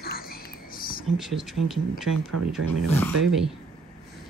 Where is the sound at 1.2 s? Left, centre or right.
Centre.